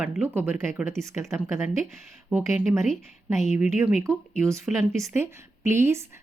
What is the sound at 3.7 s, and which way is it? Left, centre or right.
Speech, right.